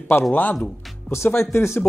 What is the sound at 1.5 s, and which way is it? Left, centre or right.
Speech, left.